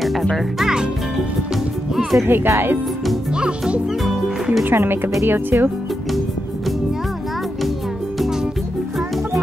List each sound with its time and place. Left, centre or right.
0.0 s music: centre
0.6 s a child's voice: centre
2.0 s speech: centre
2.2 s speech: right
3.3 s a child's voice: centre
4.6 s speech: right